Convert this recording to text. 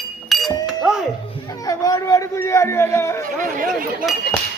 ஏய். வாடு வாடு குஞ்சு வாடு. ஏய், ஏய், இங்க போ.